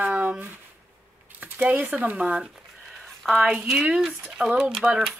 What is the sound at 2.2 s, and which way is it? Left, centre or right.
Speech, centre.